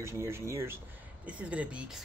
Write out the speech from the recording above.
Years and years and years. This is going to be